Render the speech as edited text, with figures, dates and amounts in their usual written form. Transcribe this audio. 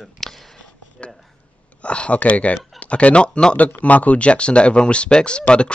Yeah. Okay. Not the Michael Jackson that everyone respects, but the